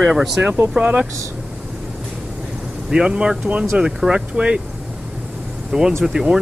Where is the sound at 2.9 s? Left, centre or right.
Centre.